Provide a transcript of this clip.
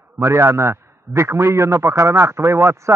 Марианна. Дык мы ее на похоронах твоего отца.